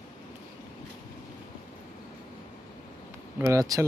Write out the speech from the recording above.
अगर अच्छा।